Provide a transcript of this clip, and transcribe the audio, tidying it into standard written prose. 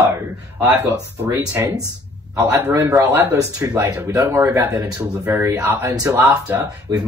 I've got 3 tens. Remember, I'll add those two later. We don't worry about them until after we've